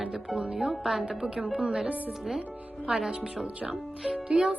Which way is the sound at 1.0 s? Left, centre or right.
Right.